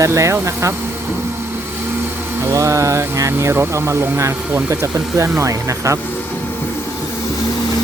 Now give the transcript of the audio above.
อนแล้วนะครับ เพราะว่างานนี้รถเอามาลงงานโคลนก็จะเปื้อนๆหน่อยนะครับ